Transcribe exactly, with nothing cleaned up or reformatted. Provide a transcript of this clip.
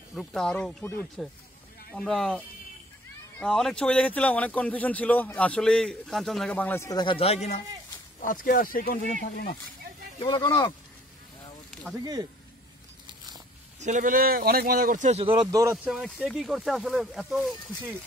রূপটা আরো ফুটে উঠছে। আমরা অনেক ছবি দেখেছিলাম, অনেক কনফিউশন ছিল আসলেই কাঞ্চনজঙ্ঘা বাংলাদেশকে দেখা যায় কিনা। আজকে আর সেই কনফিউশন থাকলো না। কি বলো কনক, আছে কি? ছেলেপেলে অনেক মজা করছে, দৌড় দৌড়াচ্ছে, মানে কে কি করছে আসলে এত খুশি।